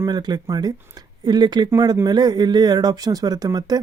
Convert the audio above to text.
ಮೇಲೆ ಕ್ಲಿಕ್ ಮಾಡಿ. ಇಲ್ಲಿ ಕ್ಲಿಕ್ ಮಾಡಿದ್ಮೇಲೆ ಇಲ್ಲಿ ಎರಡು ಆಪ್ಷನ್ಸ್ ಬರುತ್ತೆ. ಮತ್ತು.